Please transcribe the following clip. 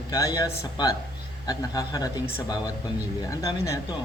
Kaya, sapat at nakakarating sa bawat pamilya. Ang dami na ito.